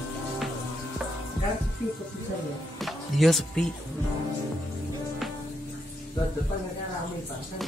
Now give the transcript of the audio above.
Kan sepi kepisan ya. Iya sepi. Ke depan rame banget.